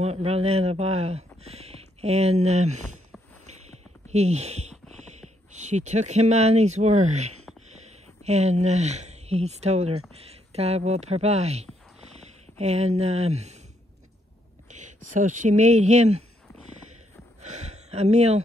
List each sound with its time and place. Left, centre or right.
0.0 s speech: right
4.1 s speech: right
14.7 s a sound: right
15.1 s speech: right